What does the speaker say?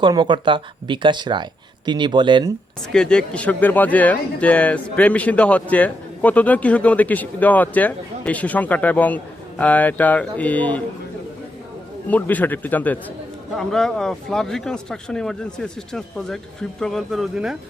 কর্মকর্তা বিকাশ রায়। তিনি বলেন, আজকে যে কৃষকদের মাঝে যে স্প্রে মেশিন দেওয়া হচ্ছে, কতজন কৃষকদের মধ্যে কৃষি দেওয়া হচ্ছে, এই সে সংখ্যাটা এবং এটার এই মোট বিষয়টা একটু জানতে চাচ্ছি। আমরা Flood Reconstruction Emergency Assistance Project FREAP প্রকল্পের অধীনে।